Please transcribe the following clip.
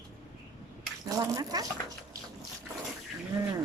ระวังนะคะ